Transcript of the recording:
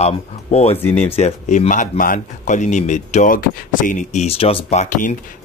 What was the name, sef? A madman, calling him a dog, saying he's just barking.